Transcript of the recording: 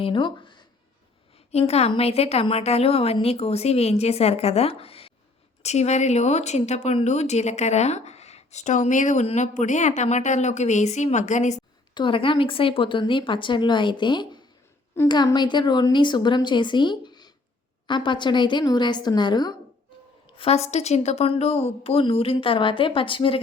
నేను. ఇంకా అమ్మ అయితే టమాటాలు అవన్నీ కోసి వేయించేశారు కదా. చివరిలో చింతపండు, జీలకర్ర స్టవ్ మీద ఉన్నప్పుడే ఆ టమాటాల్లోకి వేసి మగ్గని త్వరగా మిక్స్ అయిపోతుంది పచ్చడిలో అయితే. ఇంకా అమ్మ అయితే రోల్ని శుభ్రం చేసి ఆ పచ్చడి అయితే నూరేస్తున్నారు. ఫస్ట్ చింతపండు, ఉప్పు నూరిన తర్వాతే పచ్చిమిరపకాయ.